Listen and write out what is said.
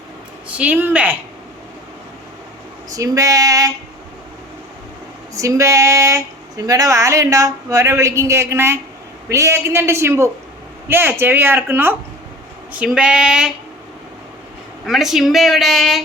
ശിമ്പേ ശിമ്പേ ശിമ്പേ, ശിമ്പയുടെ വാലുണ്ടോ? ഓരോ വിളിക്കും കേൾക്കണേ. വിളി കേൾക്കുന്നുണ്ട് ശിമ്പു ഇല്ലേ? ചെവി ആർക്കണു. ശിമ്പേ, നമ്മുടെ ശിമ്പ എവിടെ?